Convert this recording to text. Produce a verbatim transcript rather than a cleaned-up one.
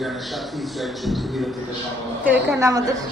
তো এখানে আমাদের।